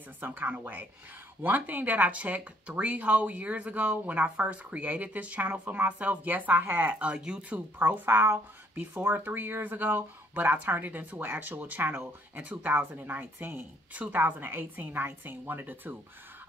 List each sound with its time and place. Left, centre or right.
0.2 s speech: right
7.5 s speech: right